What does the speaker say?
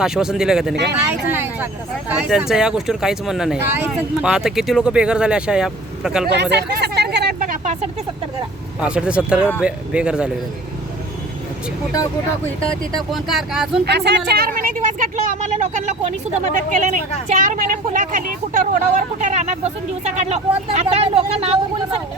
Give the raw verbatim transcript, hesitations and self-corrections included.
आश्वासन दिलं का त्यांनी काय? काहीच नाही. मग त्यांचं या गोष्टीवर काहीच म्हणणं नाही. मग आता किती लोक बेघर झाले अशा या प्रकल्पामध्ये? पासष्ट ते सत्तर घरात बघा, पासष्ट ते सत्तर घरात. पासष्ट ते सत्तर बे बेघर झाले. कुठं कुठं इथं तिथं कोण कार अजून पण असा चार महिने दिवस घातलो, आम्हाला लोकांना कोणी सुद्धा मदत केलं नाही. चार महिने फुलाखाली, कुठं रोडावर, कुठं रानात बसून दिवसा काढलो. आता लोक नाव बघून.